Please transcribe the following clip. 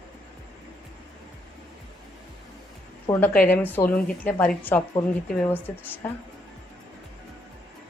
पूर्ण कैऱ्या मी सोलून घेतल्या, बारीक चॉप करून घेते व्यवस्थित अशा.